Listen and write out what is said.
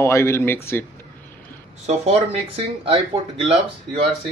Now I will mix it. So for mixing I put gloves, you are seeing.